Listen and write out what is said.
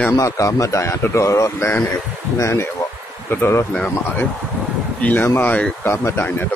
လမ်းမကားမှတ်တိုင်ကတော်တော်တော့လမ်းနေလမ်းနေပေါ့တော်တော်တော့လမ်းပါတယ်။ဒီလမ်းမကားမှတ်တိုင်နဲ့။